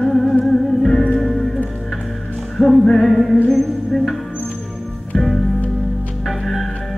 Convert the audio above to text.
Kind of man is this?